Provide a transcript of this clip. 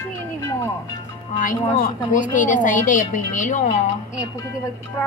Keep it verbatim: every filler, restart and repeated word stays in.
Irmã. Ai, irmã, gostei dessa ideia, bem melhor. É, porque você vai comprar.